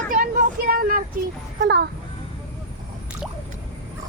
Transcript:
ബ്ലോക്കിലാണ് കണ്ടോ?